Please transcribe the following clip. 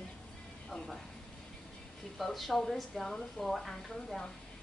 Over. Keep both shoulders down on the floor, anchor them down.